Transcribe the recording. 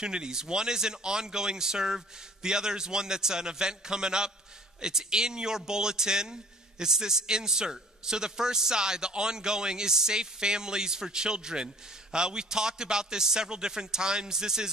Opportunities. One is an ongoing serve. The other is one that's an event coming up. It's in your bulletin. It's this insert. So the first side, the ongoing, is Safe Families for Children. We've talked about this several different times. This is